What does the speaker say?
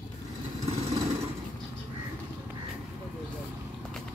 (no speech)